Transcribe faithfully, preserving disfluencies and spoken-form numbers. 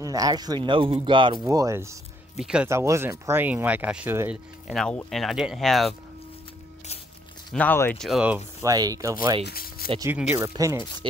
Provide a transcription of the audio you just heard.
Actually know who God was because I wasn't praying like I should, and I, and I didn't have knowledge of like, of like that you can get repentance.